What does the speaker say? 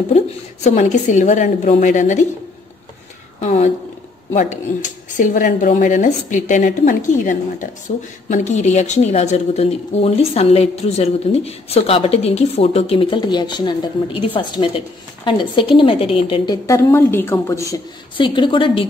ఇప్పుడు సో మనకి silver and bromide అన్నది silver and bromide అనేది స్ప్లిట్ అయినట్టు మనకి ఇదనమాట. సో మనకి ఈ రియాక్షన్ ఇలా జరుగుతుంది, only sunlight through జరుగుతుంది. సో కాబట్టి దీనికి ఫోటోకెమికల్ రియాక్షన్ అంటారు అనమాట. ఇది first method. And second method ఏంటంటే thermal decomposition. So ఇక్కడ కూడా